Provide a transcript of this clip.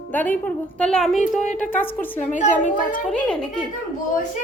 দাঁড়িয়ে পড়বো। তাহলে আমি তো এটা কাজ করছিলাম, এই যে আমি কাজ করি না নাকি? বসে।